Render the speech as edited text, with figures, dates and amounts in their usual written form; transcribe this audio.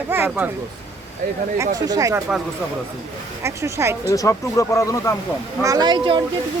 4-5 গজ। এখানে এই পাশে 160। 4-5 গজ কাপড় আছে। 160। এই সব টুকরো পরার জন্য দাম কম। মালাই জর্জেট।